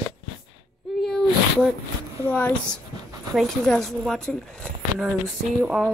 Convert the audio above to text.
videos, but otherwise, thank you guys for watching, and I will see you all.